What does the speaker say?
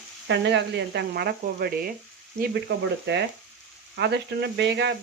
ತಣ್ಣಗಾಗಲಿ ಅಂತ. ಹಂಗೆ ಮಾಡೋಕ್ಕೆ ಹೋಗಬೇಡಿ, ನೀರು ಬಿಟ್ಕೊಬಿಡುತ್ತೆ. ಆದಷ್ಟು ಬೇಗ.